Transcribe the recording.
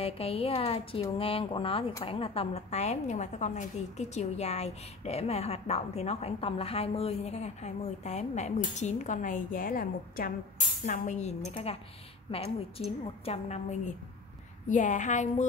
Cái chiều ngang của nó thì khoảng là tầm là 8, nhưng mà cái con này thì cái chiều dài để mà hoạt động thì nó khoảng tầm là 20 nha các anh, 28, mã 19, con này giá là 150.000 nha các anh. Mã 19 150.000. Già 20.